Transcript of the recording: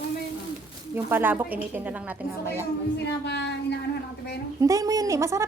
Yung palabok, initin na lang natin mamaya. Yung inaano ng antibiotic. Hintayin mo yun eh. Masarap.